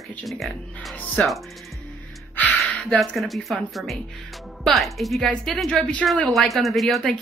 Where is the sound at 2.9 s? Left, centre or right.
Centre.